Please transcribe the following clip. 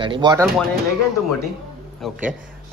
ગાડી બોટલ પાણી લઈ ગઈ ને તું મોટી? ઓકે.